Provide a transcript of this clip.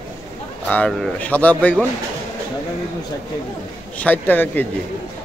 আর সাদা বেগুন? সাদা বেগুন 60 টাকা কেজি। 60 টাকা কেজি।